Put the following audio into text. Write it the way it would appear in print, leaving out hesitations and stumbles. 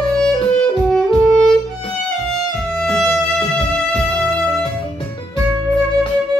(no speech)